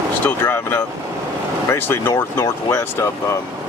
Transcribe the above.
Still driving up, basically north-northwest up.